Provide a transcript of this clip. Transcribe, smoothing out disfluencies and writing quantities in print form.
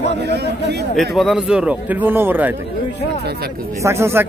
E'tibordan zo'rroq. Telefon nomerini ayting. 88. 88.